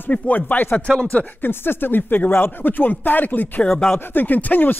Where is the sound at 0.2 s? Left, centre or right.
Left.